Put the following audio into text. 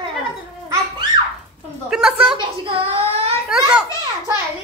좀 더. 끝났어? 준비하시고. 끝났어? 저.